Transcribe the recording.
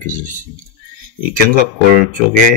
느껴질 수 있습니다. 이 견갑골 쪽에